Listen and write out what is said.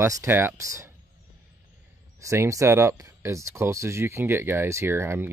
Less taps. Same setup, as close as you can get, guys, here. I'm